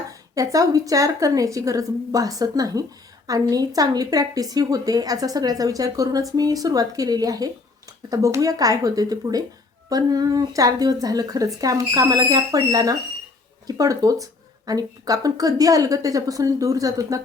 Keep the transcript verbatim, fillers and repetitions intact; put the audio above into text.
याचा विचार करण्याची गरज भासत नाही आणि चांगली प्रॅक्टिसही होते. याचा सगळ्याचा विचार करूनच मी सुरुवात केलेली आहे. आता बघूया काय होते ते पुढे. पण चार दिवस झालं खरंच काम कामाला गॅप पडला ना की पडतोच आणि आपण कधी अलगद त्याच्यापासून दूर जातो ना.